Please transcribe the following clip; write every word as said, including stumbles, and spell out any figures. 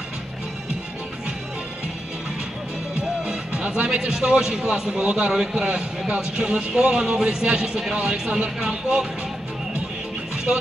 Надо заметить, что очень классный был удар у Виктора Михайловича Чернышкова, но блестяще сыграл Александр Хромков. Что